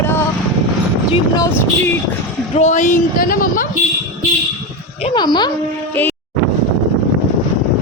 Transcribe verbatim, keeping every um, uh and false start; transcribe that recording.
Gymnastic, drawing, তাই না মাম্মা? এ মাম্মা, এই।